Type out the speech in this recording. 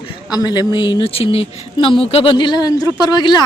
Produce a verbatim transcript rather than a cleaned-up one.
ಆಮೇಲೆ ಮೇಯ್ನು ಚಿನ್ನಿ, ನಮ್ಮ ಮುಖ ಬಂದಿಲ್ಲ ಅಂದರೂ ಪರವಾಗಿಲ್ಲ.